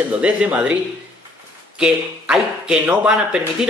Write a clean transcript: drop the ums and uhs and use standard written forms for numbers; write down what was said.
Desde Madrid que no van a permitir.